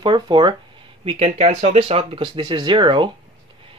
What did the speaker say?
4, 4. We can cancel this out because this is 0.